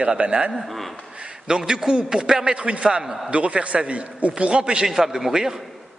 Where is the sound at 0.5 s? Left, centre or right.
Centre.